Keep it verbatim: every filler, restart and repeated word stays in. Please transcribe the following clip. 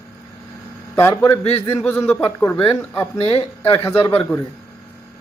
তারপরে বিশ দিন পর্যন্ত পাঠ করবেন আপনি এক হাজার বার করে।